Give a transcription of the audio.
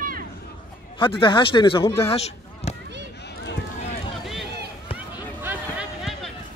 Hatte der Hasch, Dennis, warum der Hasch?